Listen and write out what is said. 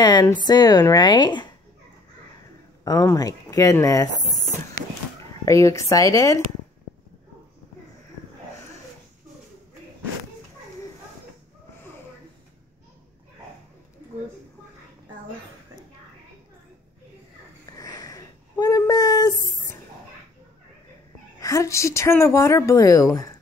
Soon, right? Oh my goodness. Are you excited? What a mess. How did she turn the water blue?